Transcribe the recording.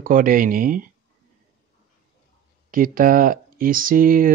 Kode ini, kita isi.